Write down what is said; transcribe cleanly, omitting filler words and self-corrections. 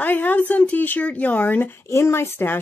I have some t-shirt yarn in my stash.